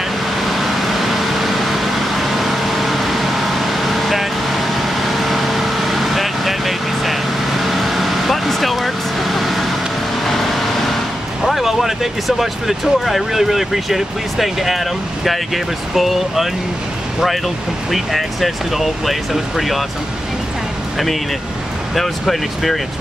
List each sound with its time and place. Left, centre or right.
0.5 s vehicle: centre
11.4 s speech: centre
17.9 s speech: centre
21.9 s speech: centre